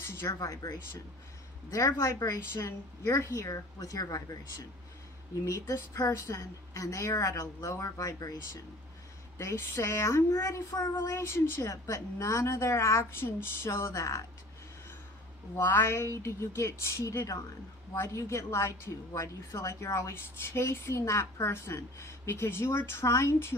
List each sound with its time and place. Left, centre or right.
0.0 s speech: left
0.4 s a woman's voice: left
2.5 s a woman's voice: left
5.4 s a woman's voice: left
9.4 s a woman's voice: left
11.1 s a woman's voice: left
15.5 s a woman's voice: left